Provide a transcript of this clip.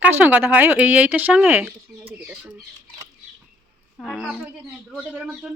কার সঙ্গে কথা হয়? এইটার সঙ্গে? রোদে বেরোনোর জন্য।